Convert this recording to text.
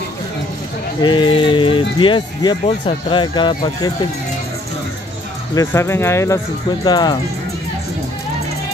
10 bolsas trae cada paquete. Le salen a él a 50.